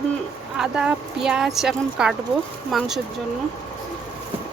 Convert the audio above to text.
আদা পেঁয়াজ এখন কাটবো মাংসের জন্য।